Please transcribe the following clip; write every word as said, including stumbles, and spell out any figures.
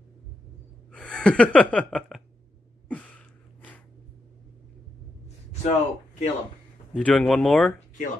So, Caleb. You doing one more? Caleb.